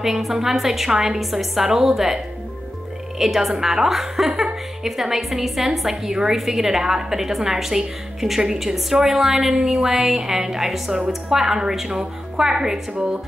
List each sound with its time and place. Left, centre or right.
0.0 s a woman's voice: centre
12.9 s speech: right